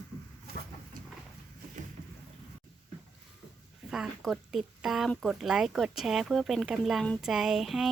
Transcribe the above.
ฝากกดติดตามกดไลค์กดแชร์เพื่อเป็นกำลังใจให้